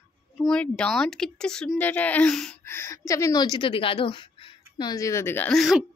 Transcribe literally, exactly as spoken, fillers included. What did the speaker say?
तुम्हारे दांत कितने सुंदर है। अच्छा अपनी नोजी तो दिखा दो, नोजी तो दिखा दो।